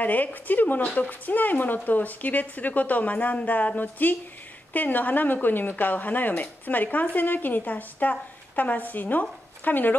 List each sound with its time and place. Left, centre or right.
0.0 s speech: left